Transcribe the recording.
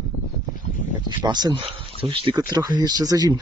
Jakiś basen, coś, tylko trochę jeszcze za zimno.